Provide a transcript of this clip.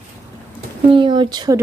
নিও ছোট।